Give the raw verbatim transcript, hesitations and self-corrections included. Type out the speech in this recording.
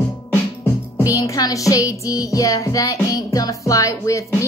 Being kinda shady, yeah, that ain't gonna fly with me.